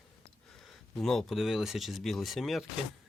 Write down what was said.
Знову подивилися, чи збіглися метки.